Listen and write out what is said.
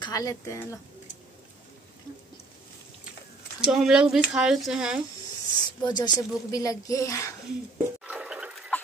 खा लेते हैं लो। तो हम लोग भी खा लेते हैं। बहुत जोर से भूख भी लग गई है।